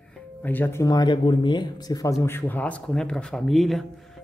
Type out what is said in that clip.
Aí já tem uma área gourmet pra você fazer um churrasco, né, pra família.